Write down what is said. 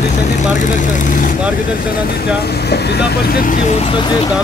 त्यांनी मार्गदर्शनाने त्या जिल्हा परिषद सीओचं जे.